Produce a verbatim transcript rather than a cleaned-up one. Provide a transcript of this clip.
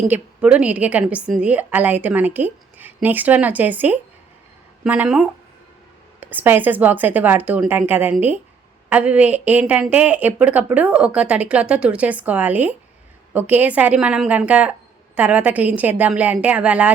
ఇంకెప్పుడు నీట్గా కనిపిస్తుంది అలా అయితే మనకి. నెక్స్ట్ వన్ వచ్చేసి మనము స్పైసెస్ బాక్స్ అయితే వాడుతూ ఉంటాం కదండి. అవి ఏంటంటే ఎప్పటికప్పుడు ఒక తడి క్లాత్తో తుడిచేసుకోవాలి. ఒకేసారి మనం కనుక తర్వాత క్లీన్ చేద్దాంలే అంటే అవి అలా.